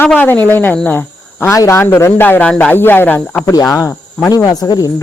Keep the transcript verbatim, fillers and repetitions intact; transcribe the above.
சாவாத நிலைன்னா என்ன? ஆயிரம் ஆண்டு, ரெண்டாயிரம் ஆண்டு, ஐயாயிரம் ஆண்டு அப்படியா? மணிவாசகர் இன்று.